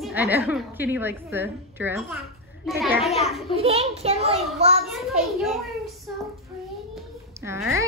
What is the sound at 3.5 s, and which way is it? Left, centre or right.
A child's voice, centre.